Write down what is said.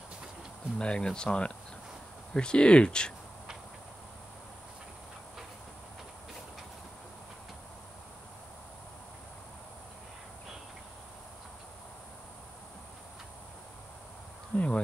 The magnets on it. They're huge. Anyway.